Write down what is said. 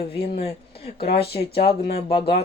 Він краще тягне багато.